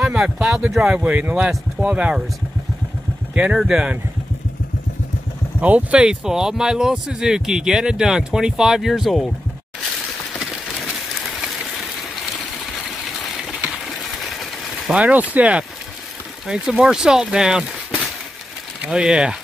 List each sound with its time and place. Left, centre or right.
0.0 s speech: centre
3.5 s speech: centre
5.6 s speech: right; by 9.3 s centre
10.8 s run: centre
14.2 s vehicle: centre
14.9 s speech: centre